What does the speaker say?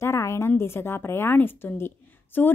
ఉత్తరాయణం దిశగా ప్రయాణిస్తుంది.